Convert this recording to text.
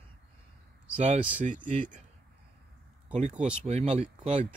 Zavisi i koliko smo imali kvalitetne.